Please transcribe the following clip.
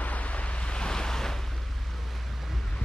(no speech)